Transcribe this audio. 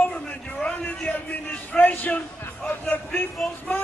Government, you're only the administration of the people's money.